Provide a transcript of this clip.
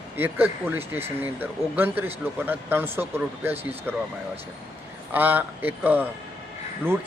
એક જ પોલીસ સ્ટેશનની અંદર 29 લોકોના 300 કરોડ રૂપિયા સીઝ કરવામાં આવ્યા છે. આ એક લૂંટ.